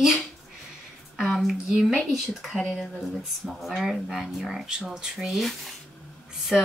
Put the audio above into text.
You maybe should cut it a little bit smaller than your actual tree. So.